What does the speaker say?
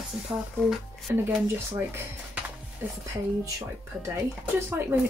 Some purple, and again just like there's a page like per day, just like maybe.